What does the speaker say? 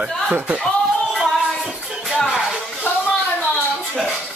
Oh my gosh. Come on, Mom.